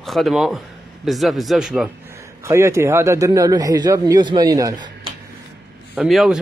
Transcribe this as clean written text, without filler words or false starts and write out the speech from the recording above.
خدمة بزاف بزاف شباب خياتي. هذا درنا له الحجاب 180,000.